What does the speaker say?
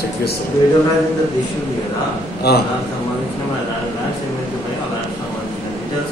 Check చేస్తాం. Etela Rajender issue ఉంది కదా, దానికి సంబంధించిన మన ల్యాండ్స్ ఏమైతే ఉన్నాయో ఆ ల్యాండ్స్ సంబంధించిన డీటెయిల్స్.